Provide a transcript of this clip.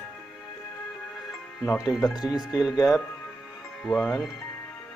Now take the 3 scale gap, 1,